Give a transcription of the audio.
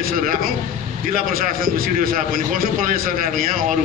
राखौँ, जिल्ला प्रशासनको सिडिओ साहब पनि बस्छौँ, प्रदेश सरकार यहाँ अरू।